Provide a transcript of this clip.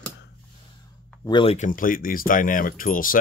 Really complete these dynamic tool sets.